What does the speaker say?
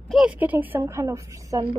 I think he's getting some kind of sunburn.